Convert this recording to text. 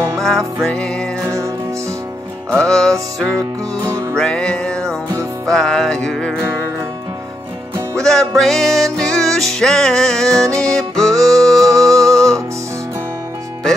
My friends circled round the fire with our brand new shiny books.